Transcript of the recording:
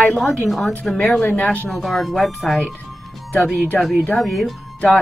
By logging onto the Maryland National Guard website, www.mngn.gov.